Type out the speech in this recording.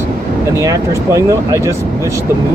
And the actors playing them. I just wish the movie.